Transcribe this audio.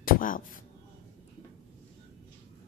12.